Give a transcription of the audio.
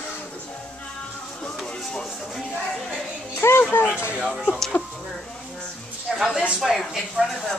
Come this way, in front of the.